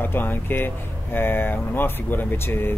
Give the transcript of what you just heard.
Anche una nuova figura invece.